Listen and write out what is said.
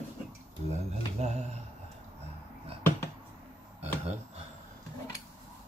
La la la. Uh-huh.